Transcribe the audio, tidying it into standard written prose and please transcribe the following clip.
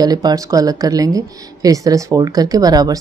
वाले पार्ट्स को अलग कर लेंगे। फिर इस तरह से फोल्ड करके बराबर।